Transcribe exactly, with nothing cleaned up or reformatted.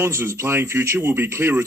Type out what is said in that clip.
Playing future will be clearer.